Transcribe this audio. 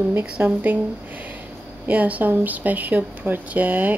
Make something, yeah, some special project.